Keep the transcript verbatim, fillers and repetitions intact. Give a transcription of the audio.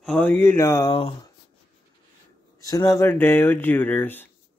Oh, you know, it's another day with Juders.